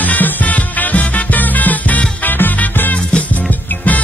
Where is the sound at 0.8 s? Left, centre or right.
Left.